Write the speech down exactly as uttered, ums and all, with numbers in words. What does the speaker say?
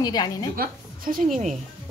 일이 아니네. 누가? 선생님이.